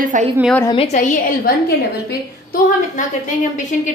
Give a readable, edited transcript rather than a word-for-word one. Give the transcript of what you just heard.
L5 में और हमें चाहिए L1 के लेवल पे, तो हम इतना करते हैं कि हम पेशेंट के